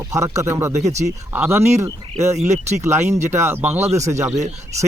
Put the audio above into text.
ফারাক্কাতে আমরা দেখেছি আদানির electric line যেটা বাংলাদেশে যাবে,